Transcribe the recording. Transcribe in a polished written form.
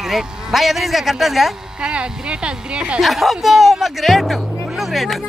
Great. भाई, एतरीस का करटास का? Great, great. अब्बो, मा great, full great.